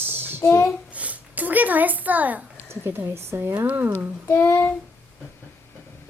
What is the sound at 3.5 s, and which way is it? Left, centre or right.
Speech, right.